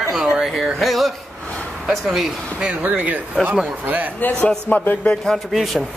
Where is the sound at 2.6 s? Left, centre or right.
Right.